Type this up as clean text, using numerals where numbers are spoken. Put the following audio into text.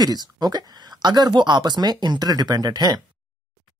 Series, okay, अगर वो आपस में इंटरडिपेंडेंट हैं।